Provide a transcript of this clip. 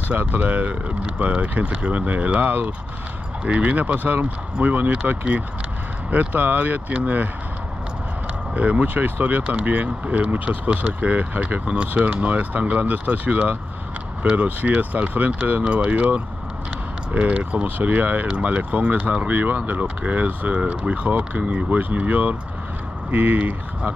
Atrae gente que vende helados y viene a pasar muy bonito aquí. Esta área tiene mucha historia también, muchas cosas que hay que conocer. No es tan grande esta ciudad, pero sí está al frente de Nueva York, como sería el malecón es arriba de lo que es Weehawken y West New York. Y